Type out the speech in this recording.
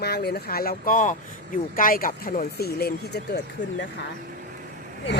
ากๆเลยนะคะ แล้วก็อยู่ใกล้กับถนนสี่เลนที่จะเกิดขึ้นนะคะ เห็น